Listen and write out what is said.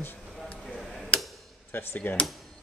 Test again.